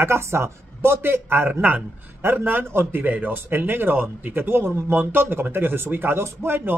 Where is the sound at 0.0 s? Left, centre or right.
Right.